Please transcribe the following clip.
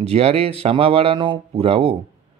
જ્યારે સામાવાળાનો પુરાવો.